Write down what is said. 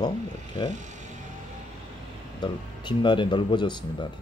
이렇게 뒷날이 넓어졌습니다.